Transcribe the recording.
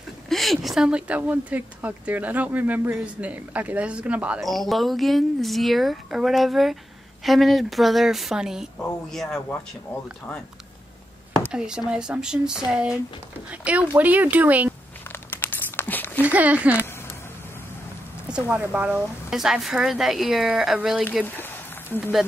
You sound like that one TikTok dude. I don't remember his name. Okay, this is gonna bother me. Logan Zier or whatever. Him and his brother are funny. Oh yeah, I watch him all the time. Okay, so my assumption said, ew, what are you doing? It's a water bottle. I've heard that you're a really good.